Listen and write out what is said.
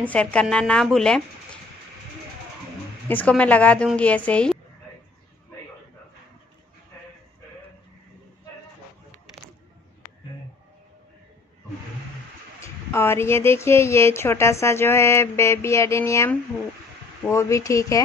Share करना ना भूलें। इसको मैं लगा दूंगी ऐसे ही। और ये देखिए, ये छोटा सा जो है बेबी एडेनियम, वो भी ठीक है।